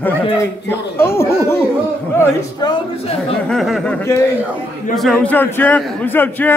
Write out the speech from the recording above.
Okay. Oh, he's strong as hell. Okay. What's up, champ? What's up, champ?